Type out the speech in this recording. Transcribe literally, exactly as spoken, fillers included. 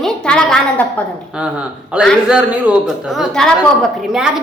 ತಳಗ ಆನಂದಪ್ಪ ಅದನ್ರಿ. ಹಾ ಹಾ ಅಲ್ಲ, ಇಳಿಜಾರ್ ನೀರು ಹೋಗತ್ತ ಅದು. ತಳಕ್ ಹೋಗ್ಬೇಕ್ರಿ ಮ್ಯಾಗ.